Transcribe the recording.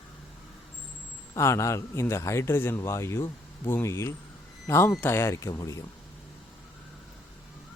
ஆனால் இந்த ஹைட்ரஜன் வாயு பூமியில் நாம் தயாரிக்க முடியும்.